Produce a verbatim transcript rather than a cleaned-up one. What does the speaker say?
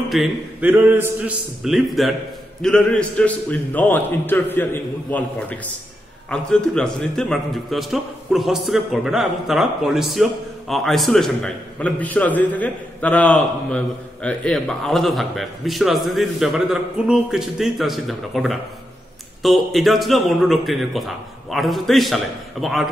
Doctrine, the United States believed that United States will not interfere in world politics. আন্তর্জাতিক রাজনীতিতে মার্কিন যুক্তরাষ্ট্র কোনো হস্তক্ষেপ করবে না এবং তারা policy of isolation নাই, মানে বিশ্ব রাজনীতি থেকে তারা আলাদা থাকবে, বিশ্ব রাজনীতির ব্যাপারে তারা কোনো কিছুতেই তারা চিন্তা ভাবনা করবে না। তো এটা হচ্ছিল মনরো ডক্ট্রিনের কথা আঠারোশো তেইশ সালে এবং।